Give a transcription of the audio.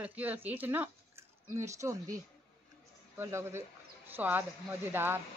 हल्की हल्की च ना मिर्च होंदी, पर लगदे स्वाद मजेदार।